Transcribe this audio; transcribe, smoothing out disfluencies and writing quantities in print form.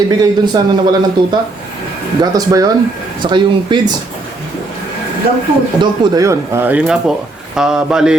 Ibigay dun sa nawala ng tuta. Gatas ba yon? Saka yung feeds? Dog food. Dog food, ayun. Ayun nga po. Bali,